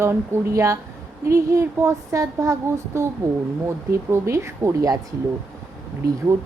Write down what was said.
করিয়া গৃহের পশ্চাৎ ভাগস্থ বন মধ্যে প্রবেশ করিয়াছিল। গৃহ।